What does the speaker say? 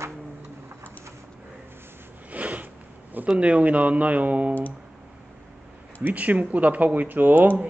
어떤 내용이 나왔나요? 위치 묻고 답하고 있죠.